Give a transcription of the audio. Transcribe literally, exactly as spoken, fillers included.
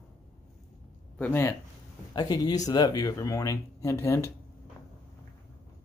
But man, I could get used to that view every morning. Hint, hint.